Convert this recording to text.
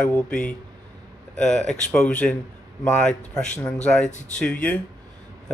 I will be exposing my depression and anxiety to you.